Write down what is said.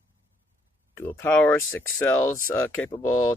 Dual power, 6 cells capable,